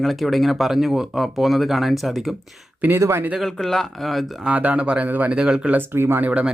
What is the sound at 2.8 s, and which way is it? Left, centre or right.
Speech, right.